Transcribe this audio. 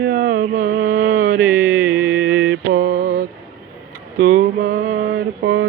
আমারে পথ তোমার।